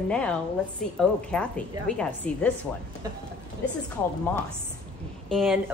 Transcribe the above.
Now, let's see. Oh, Kathy, we got to see this one. This is called Moss. And